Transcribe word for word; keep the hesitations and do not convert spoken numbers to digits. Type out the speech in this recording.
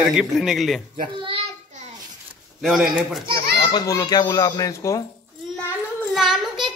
Gift लेने के लिए। ले ले ले पर। वापस बोलो, क्या बोला आपने इसको? नानू नानू के।